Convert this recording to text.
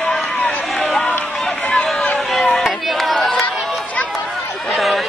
Dag.